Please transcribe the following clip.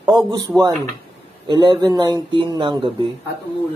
August 1, 11:19 ng gabi. At umulan.